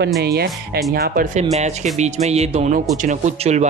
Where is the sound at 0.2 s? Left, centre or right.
Right.